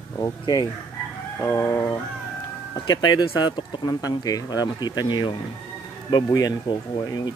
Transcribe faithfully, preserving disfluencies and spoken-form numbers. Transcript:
Okay. So, akyat tayo dun sa tuktok ng tangke para makita nyo yung babuyan ko, yung.